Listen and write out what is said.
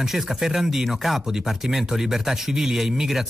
Francesca Ferrandino, capo Dipartimento Libertà Civili e Immigrazione.